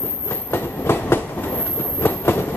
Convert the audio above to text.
(no speech)